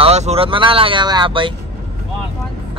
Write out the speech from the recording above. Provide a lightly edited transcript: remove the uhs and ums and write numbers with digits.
હવે સુરતમાં ના લાગે હવે આ ભાઈ.